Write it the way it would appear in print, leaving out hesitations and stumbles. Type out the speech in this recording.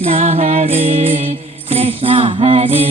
Hare Krishna Hare.